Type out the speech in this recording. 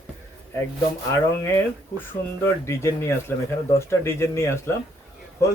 একদম আড়ংয়ের খুব সুন্দর ডিজাইন নিয়ে আসলাম, এখানে 10টা ডিজাইন নিয়ে আসলাম।